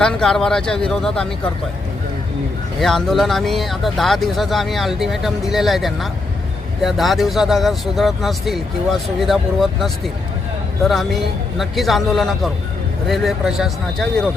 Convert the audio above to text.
कारभाराच्या विरोधात आम्ही करतोय हे आंदोलन. आम्ही आता 10 दिवसाचा आम्ही अल्टिमेटम दिलेला आहे त्यांना. त्या 10 दिवसात अगर सुधरत नसतील किंवा सुविधा पुरवत नसतील तर आम्ही नक्कीच आंदोलनं करू रेल्वे प्रशासनाच्या विरोधात.